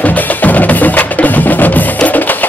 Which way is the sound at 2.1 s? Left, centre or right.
Left.